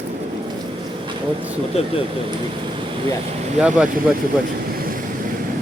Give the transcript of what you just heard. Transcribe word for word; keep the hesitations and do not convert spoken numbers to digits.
От супер. Оте, те, те, Я бачу, бачу, бачу.